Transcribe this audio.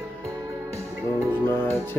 Close my